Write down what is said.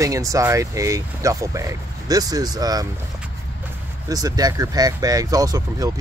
Inside a duffel bag. This is a Decker pack bag. It's also from Hilpe.